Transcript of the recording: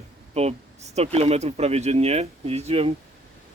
Po 100 km prawie dziennie. Jeździłem.